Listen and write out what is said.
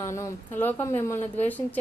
లోకం మిమ్ములను ద్వేషించే.